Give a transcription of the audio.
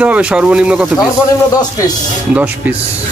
হবে সর্বনিম্ন কত পিস? সর্বনিম্ন 10 পিস। 10 পিস।